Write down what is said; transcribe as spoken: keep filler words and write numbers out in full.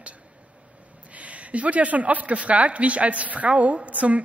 Ich wurde ja schon oft gefragt, wie ich als Frau zum